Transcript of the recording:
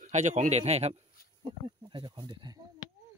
ให้เจ้าของเด็ดให้ครับ ให้เจ้าของเด็ดให้